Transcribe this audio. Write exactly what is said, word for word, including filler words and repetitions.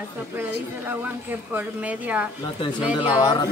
Pero dice la Juan que por media la tensión media de la barra.